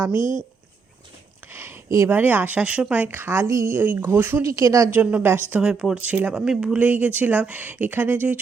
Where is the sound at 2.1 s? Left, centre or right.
Right.